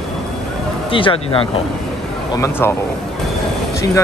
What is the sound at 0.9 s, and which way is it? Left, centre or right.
Speech, centre.